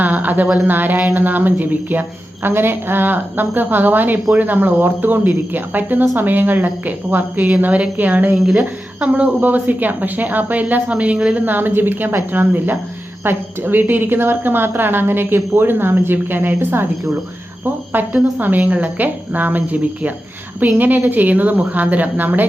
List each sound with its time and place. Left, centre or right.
0.0 s a sound: right
0.7 s a woman's voice: right
8.4 s speech: centre
8.6 s a woman's voice: right
11.4 s a woman's voice: right
17.9 s a woman's voice: right